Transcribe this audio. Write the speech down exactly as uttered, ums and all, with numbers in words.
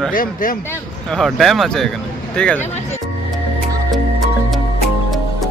Dam dam. ও dam আছে এখানে, ঠিক আছে।